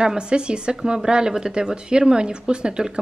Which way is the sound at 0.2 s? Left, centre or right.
Right.